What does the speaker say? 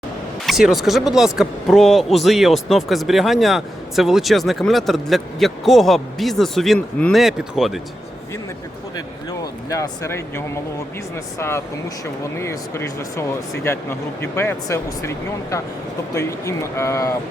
Розкажи, будь ласка, про УЗЕ, установка зберігання. Це величезний акумулятор, для якого бізнесу він не підходить? Він не підходить для середнього малого бізнесу, тому що вони, скоріш за все, сидять на групі Б, це усередньонка, тобто їм.